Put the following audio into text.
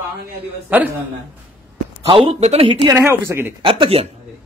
හරි. කවුරුත් මෙතන හිටියේ නැහැ ඔෆිසර් කෙනෙක්. ඇත්ත කියන්නේ.